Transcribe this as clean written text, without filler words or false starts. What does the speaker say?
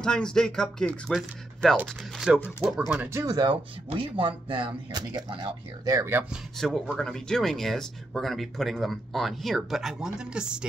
Valentine's Day cupcakes with felt. So what we're going to do though, we want them, here, let me get one out here. There we go. So what we're going to be doing is we're going to be putting them on here, but I want them to stay.